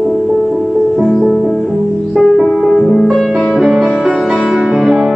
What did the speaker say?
(no speech)